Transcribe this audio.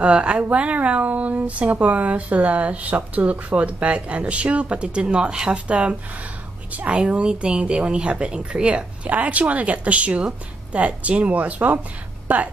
I went around Singapore Fila shop to look for the bag and the shoe, but they did not have them, which I only think they only have it in Korea. I actually want to get the shoe that Jin wore as well, but